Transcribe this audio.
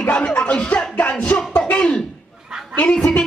Gamit ako'y shotgun, shoot to kill. Ini si.